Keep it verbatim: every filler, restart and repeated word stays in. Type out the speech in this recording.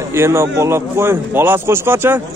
Ena bola qo'y, bolasi qo'chqorcha.